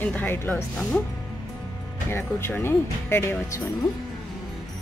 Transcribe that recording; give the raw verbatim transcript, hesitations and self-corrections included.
ఇంత హైట్లో వస్తాము. ఇలా కూర్చొని రెడీ అవ్వచ్చు మనము.